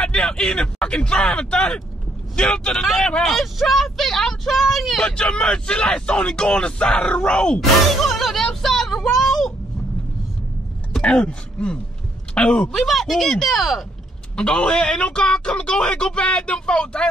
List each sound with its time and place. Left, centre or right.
0.0 s speech: left
2.8 s speech: centre
5.0 s speech: centre
8.0 s speech: centre
8.6 s vehicle: centre
9.1 s a sound: centre
11.0 s throat clearing: left
12.4 s speech: left
12.7 s speech: centre
14.3 s speech: left